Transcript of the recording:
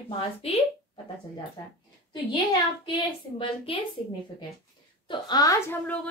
मास भी पता चल जाता है। तो ये है आपके सिंबल के सिग्निफिकेंट। तो आज हम लोगों